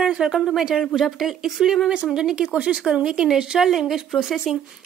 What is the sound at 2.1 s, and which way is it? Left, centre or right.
A woman's voice, centre.